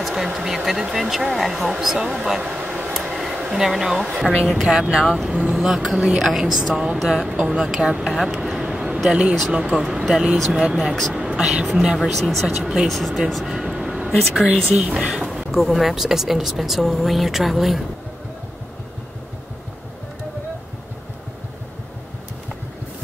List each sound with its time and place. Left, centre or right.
0.0 s speech: centre
2.4 s a sound: right
2.9 s a sound: centre
3.5 s speech: centre
7.2 s speech: centre
8.1 s a sound: centre
9.5 s speech: centre
11.1 s a sound: centre
12.0 s speech: centre
13.5 s vehicle: centre
14.1 s speech: centre
14.7 s speech: right
15.5 s speech: centre